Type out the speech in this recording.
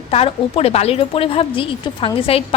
তার উপরে বালির ওপরে ভাবছি একটু ফাঙ্গিসাইড।